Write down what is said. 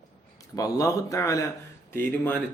അപ്പൊ അള്ളാഹു തആല തീരുമാനിച്ചു.